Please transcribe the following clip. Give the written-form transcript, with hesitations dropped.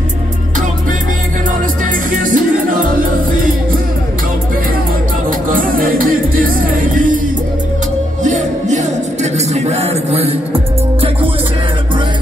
Kom baby, ik kan alles tegen je zien in alle vier. Kom in mijn kop, nee, dit is geen lied. Yeah, dit is geen werk. Kijk hoe ik celebrate.